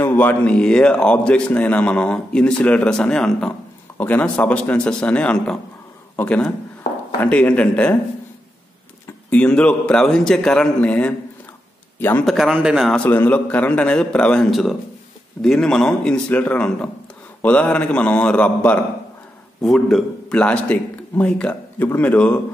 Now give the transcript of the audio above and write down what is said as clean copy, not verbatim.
వాటిని ఏ ఆబ్జెక్ట్స్ అయినా మనం ఇన్సులేటర్స్ అని అంటాం. ఓకేనా? సబ్స్టెన్సెస్ అని అంటాం. ఓకేనా? అంటే ఏంటంటే ఇందులో ప్రవహించే కరెంట్ని ఎంత కరెంట్ అయినా అసలు ఇందులో కరెంట్ అనేది ప్రవహించదు. దీన్ని మనం ఇన్సులేటర్ అని అంటాం. ఉదాహరణకి మనం rubber, would, plastic, mica. ఇప్పుడు మీరు